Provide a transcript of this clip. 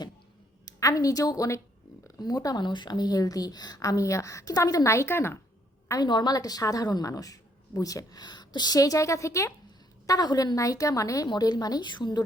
আমি নিজেও অনেক মোটা মানুষ, আমি হেলদি, কিন্তু আমি তো নায়িকা না, আমি নর্মাল একটা সাধারণ মানুষ, বুঝছেন? তো সেই জায়গা থেকে তারা হলেন নায়িকা মানে মডেল মানে সুন্দর।